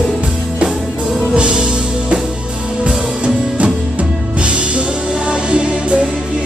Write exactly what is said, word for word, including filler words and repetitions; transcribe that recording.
But I can't make it.